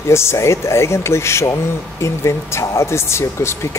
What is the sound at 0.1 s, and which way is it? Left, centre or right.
Speech, left.